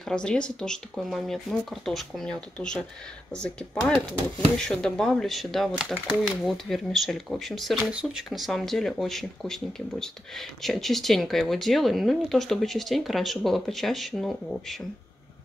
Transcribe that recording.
Разрезы тоже такой момент. Ну и картошка у меня вот тут уже закипает. Вот. Ну еще добавлю сюда вот такую вот вермишельку. В общем, сырный супчик на самом деле очень вкусненький будет. Частенько его делаю. Ну не то чтобы частенько, раньше было почаще, но в общем.